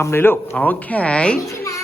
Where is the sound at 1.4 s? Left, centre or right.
Left.